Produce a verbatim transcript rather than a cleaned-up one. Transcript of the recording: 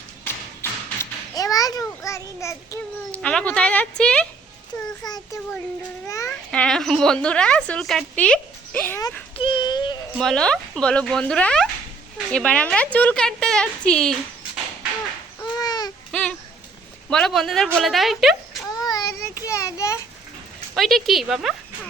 এবার চুল কাটতে যাচ্ছি। আমরা কোথায় যাচ্ছি? চুল কাটতে বন্ধুরা। হ্যাঁ বন্ধুরা, চুল কাটতি। যাচ্ছি। বলো বলো বন্ধুরা, এবার আমরা চুল কাটতে যাচ্ছি। হুম, বলো বন্ধুদের, বলে দাও একটু। ও, এটা কি? ওইটা কি বাবা?